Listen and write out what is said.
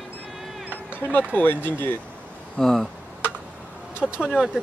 칼마토 엔진기. 어. 첫 처녀할 때.